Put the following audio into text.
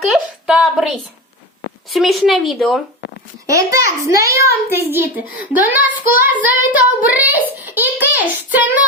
Киш та Брись. Смішне відео. І так, знайомтесь, діти, до нас в клас завітав Брись і Киш. Це